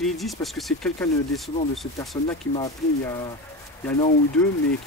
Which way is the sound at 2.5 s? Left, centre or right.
Centre.